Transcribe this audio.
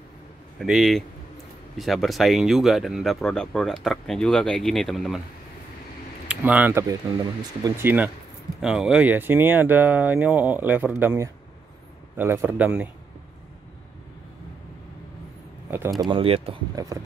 Jadi bisa bersaing juga dan ada produk-produk truknya juga kayak gini teman-teman. Mantap ya teman-teman, meskipun Cina. Oh ya, sini ada ini, oh, lever dam ya. Ada lever dam nih. Oh, teman-teman lihat tuh lever.